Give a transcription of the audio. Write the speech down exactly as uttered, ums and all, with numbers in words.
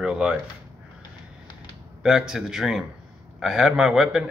Real life. Back to the dream. I had my weapon.